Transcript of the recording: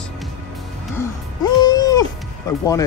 Ooh, I want it.